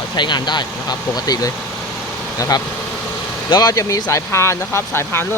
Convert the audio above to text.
ใช้งานได้นะครับ ปกติเลย นะครับ แล้วก็จะมีสายพานนะครับ สายพานเริ่ม